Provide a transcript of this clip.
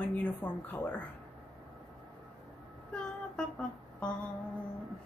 Uniform color.